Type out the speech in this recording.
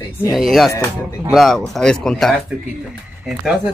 Me llegaste, bravo, sabes contar. Entonces.